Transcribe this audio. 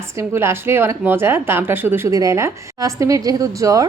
আইসক্রিমগুলো আসলে অনেক মজা, দামটা শুধু শুধু নেয় না। তাসনিমের যেহেতু জ্বর,